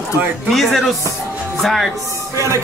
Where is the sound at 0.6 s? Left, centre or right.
Centre.